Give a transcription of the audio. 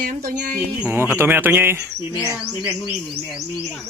มันตัวใหญ่ อ๋อ ตัวแม่ตัวใหญ่ นี่แม่ นี่แม่ นี่แม่ มี